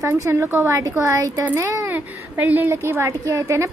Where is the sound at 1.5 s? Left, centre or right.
Right.